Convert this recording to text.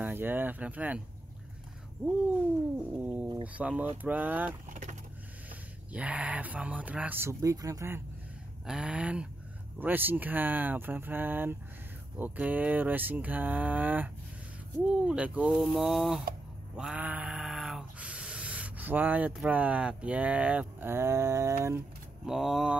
Yeah, friend, friend. Ooh, farmer truck. Yeah, farmer truck so big, friend, friend. And racing car, friend, friend. Okay, racing car. Ooh, let go more. Wow. Fire truck, yeah, and more.